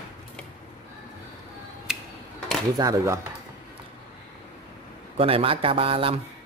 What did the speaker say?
Rút ra được rồi. Con này mã K35.